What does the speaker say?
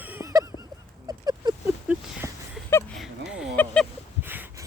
Ano?